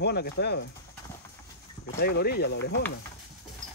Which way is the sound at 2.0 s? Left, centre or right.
Left.